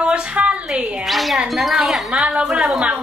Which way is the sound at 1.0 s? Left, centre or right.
Centre.